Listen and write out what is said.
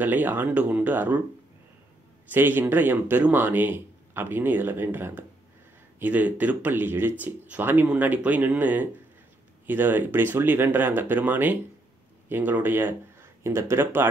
ஆண்டு கொண்டு அருள் செய்கின்ற எம் பெருமானே அப்படின்னு இதில் வேண்டுறாங்க. இது திருப்பள்ளி எழுச்சி. சுவாமி முன்னாடி போய் நின்று இதை இப்படி சொல்லி வேண்டுறாங்க, பெருமானே எங்களுடைய இந்த பிறப்பு.